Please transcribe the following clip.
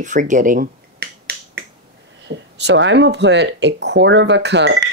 Forgetting. So I'm going to put a quarter of a cup.